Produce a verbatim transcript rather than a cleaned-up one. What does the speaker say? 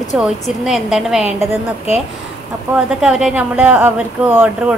ചോദിച്ചിരുന്നു എന്താണ് വേണ്ടതെന്നൊക്കെ. അപ്പോൾ അതൊക്കെ അവർ നമ്മൾ അവർക്ക് ഓർഡർ.